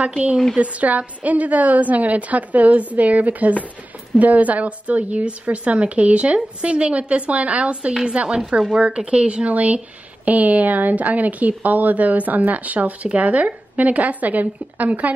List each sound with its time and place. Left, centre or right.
0.0 s speech: right
0.6 s a woman's voice: right
8.5 s speech: right
9.5 s a woman's voice: right